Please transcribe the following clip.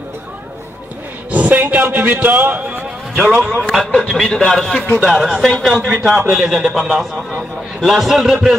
58 ans Jolof ak ëtt bii di Daara, surtout Daara, 58 ans après les indépendances, la seule représentation.